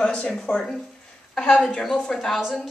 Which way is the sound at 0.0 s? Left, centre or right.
Centre.